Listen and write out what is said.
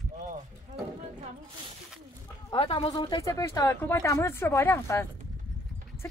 آه تموز اون تیسه پیش تا کوبای تموز شو باید پس.